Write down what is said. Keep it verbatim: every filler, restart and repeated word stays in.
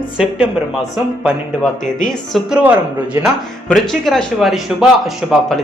September మాసం పన్నెండవ తేదీ శుక్రవారం రోజున వృశ్చిక రాశి వారి శుభ అశుభ ఫలితాలు.